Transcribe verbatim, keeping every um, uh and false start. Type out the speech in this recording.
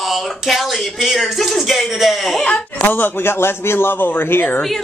Kelly Peters, this is gay today. Hey, oh, look, we got lesbian love over here. Lesbian.